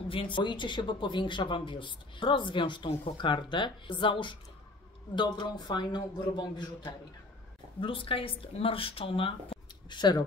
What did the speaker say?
Więc boicie się, bo powiększa wam biust. Rozwiąż tą kokardę, załóż dobrą, fajną, grubą biżuterię. Bluzka jest marszczona, szeroka.